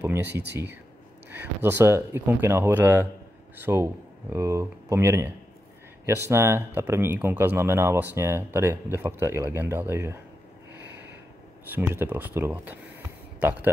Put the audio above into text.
Po měsících. Zase ikonky nahoře jsou poměrně jasné. Ta první ikonka znamená vlastně, tady de facto je i legenda, takže si můžete prostudovat. Tak to je.